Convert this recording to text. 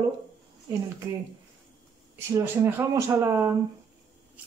En el que, si lo asemejamos a la